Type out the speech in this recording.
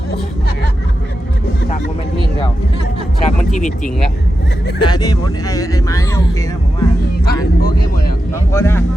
ฉากมันเป็นเพลงแล้วฉากมันชีวิตจริงแล้ว แต่นี่ผมไอ้ไม้นี่โอเคนะผมว่า โอเคหมดอ่ะ สองคนนะ